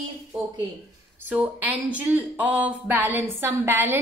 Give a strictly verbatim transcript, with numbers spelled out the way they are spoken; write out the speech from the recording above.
Okay, so angel of balance, some balance.